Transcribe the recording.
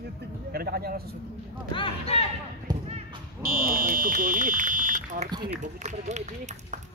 Kada hanya langsung. Itu gol ini. Ini bagus pada gol ini.